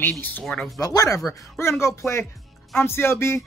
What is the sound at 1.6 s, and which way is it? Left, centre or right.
Speech, left.